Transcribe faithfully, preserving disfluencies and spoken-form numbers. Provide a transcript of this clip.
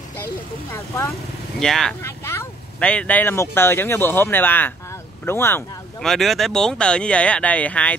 Chị thì cũng nhờ con. Dạ. Hai cháu. Đây đây là một tờ giống như bữa hôm này bà. Ờ. Đúng không? Ờ, đúng. Mà đưa tới bốn tờ như vậy á, đây hai.